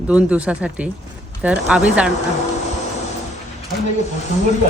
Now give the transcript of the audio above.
2 दिवसासाठी. तर आम्ही जाणार.